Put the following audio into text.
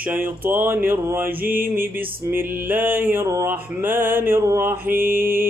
الشيطان الرجيم. بسم الله الرحمن الرحيم.